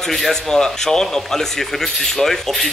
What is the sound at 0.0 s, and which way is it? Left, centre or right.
Speech, centre.